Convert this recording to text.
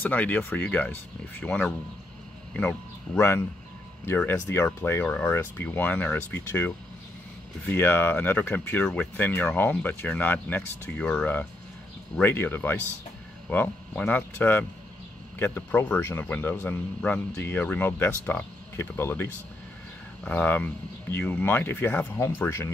It's an idea for you guys. If you want to, you know, run your SDRplay or RSP1, RSP2 via another computer within your home, but you're not next to your radio device, well, why not get the pro version of Windows and run the remote desktop capabilities? You might, if you have a home version,